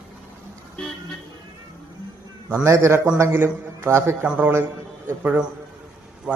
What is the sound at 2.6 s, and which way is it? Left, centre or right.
A man's voice, right.